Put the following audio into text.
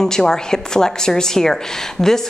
Into our hip flexors here. This